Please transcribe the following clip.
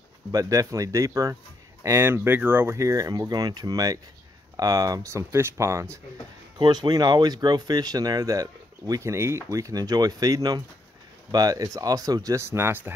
but definitely deeper and bigger over here. And we're going to make some fish ponds. Of course, we can always grow fish in there that we can eat. We can enjoy feeding them, but it's also just nice to